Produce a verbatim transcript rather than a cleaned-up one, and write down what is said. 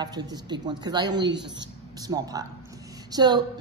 After this big one, because I only use a small pot. So.